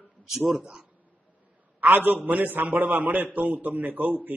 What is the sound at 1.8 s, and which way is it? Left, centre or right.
A man's voice, right.